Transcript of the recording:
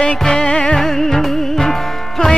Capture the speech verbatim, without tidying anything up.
Thinking.